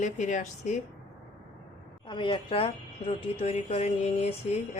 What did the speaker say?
ফিরে আসছি। আমি একটা রুটি তৈরি করে নিয়ে নিয়েছি।